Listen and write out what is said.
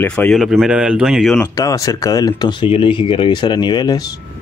Le falló la primera vez al dueño, yo no estaba cerca de él, entonces yo le dije que revisara niveles.